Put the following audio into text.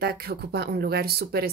Que ocupa un lugar súper.